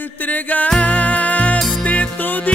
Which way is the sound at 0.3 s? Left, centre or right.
Left.